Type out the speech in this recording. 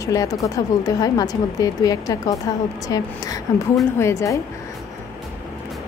আসলে এত কথা বলতে হয়, মাঝে মধ্যে দুই একটা কথা হচ্ছে ভুল হয়ে যায়।